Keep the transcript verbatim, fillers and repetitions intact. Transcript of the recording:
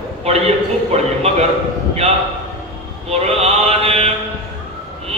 पढ़िए, खूब पढ़िए, मगर क्या कुरान।